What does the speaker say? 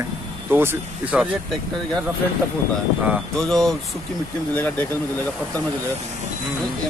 तो उस हिसाब से ये ट्रैक्टर यार rough and tough होता है। हाँ। तो जो सूखी मिट्टी में चलेगा, डेकल में चलेगा, पत्थर में चलेगा।